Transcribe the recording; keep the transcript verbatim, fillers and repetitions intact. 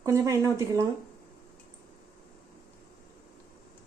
கொஞ்சமாக எண்ணெய் ஊற்றிக்கலாம்.